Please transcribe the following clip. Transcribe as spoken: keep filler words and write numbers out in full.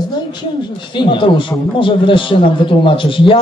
No i księżyc. Świnia. Mateuszu, może wreszcie nam wytłumaczysz, jak